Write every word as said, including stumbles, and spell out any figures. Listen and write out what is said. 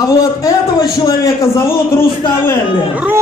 А вот этого человека зовут Руставели.